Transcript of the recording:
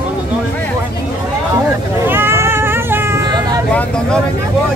Cuando no venimos.